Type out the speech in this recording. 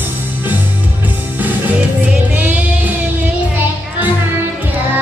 Di sini.